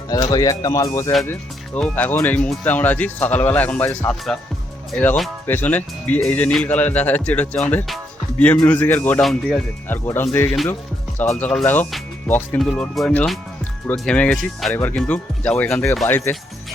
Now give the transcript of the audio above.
এই দেখো, এই একটা মাল বসে আছে। তো এখন এই মুহূর্তে আমরা আছি সকালবেলা, এখন বাজে 7টা। এই দেখো পেছনে এই যে নীল কালারের দেখা যাচ্ছে, এটা হচ্ছে আমাদের বিএম মিউজিকের গোডাউন, ঠিক আছে। আর গোডাউন থেকে কিন্তু সকাল সকাল দেখো বক্স কিন্তু লোড করে নিলাম, পুরো ঘেমে গেছি। আর এবার কিন্তু যাবো এখান থেকে বাড়িতে।